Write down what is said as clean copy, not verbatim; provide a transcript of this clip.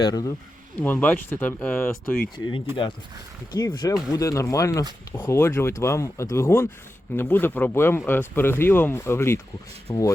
Вон, бачите, там стоїть вентилятор, який вже буде нормально охолоджувати вам двигун, не буде проблем з перегрівом влітку. Вот.